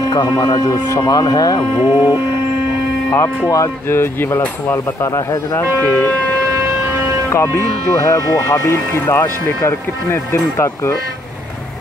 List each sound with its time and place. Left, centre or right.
0.1 s speech: left
1.6 s speech: left
3.4 s speech: left
5.8 s speech: left
7.2 s speech: left